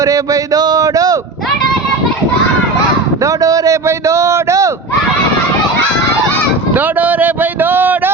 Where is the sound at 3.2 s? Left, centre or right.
Right.